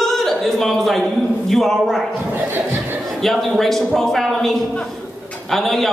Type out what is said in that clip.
This mom was like, you all right. Y'all through racial profiling me? I know y'all.